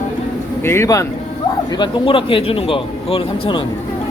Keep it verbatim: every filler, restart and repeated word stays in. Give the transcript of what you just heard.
네, 일반 일반 동그랗게 해주는 거 그거는 삼천 원.